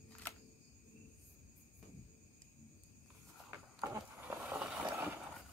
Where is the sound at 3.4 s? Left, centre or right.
Centre.